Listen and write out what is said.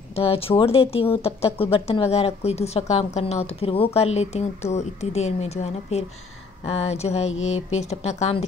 छोड़ देती हूँ, तब तक कोई बर्तन वगैरह कोई दूसरा काम करना हो तो फिर वो कर लेती हूँ। तो इतनी देर में जो है ना फिर जो है ये पेस्ट अपना काम।